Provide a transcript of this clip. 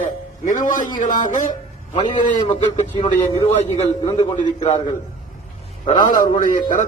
நிர்வாகிகளாக மனிதநேய மக்கள் கட்சியினுடைய நிர்வாகிகள் இருந்து கொண்டிருக்கிறார்கள். அதனால் அவர்களுடைய.